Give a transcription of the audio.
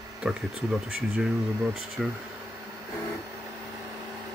Takie cuda tu się dzieją, zobaczcie.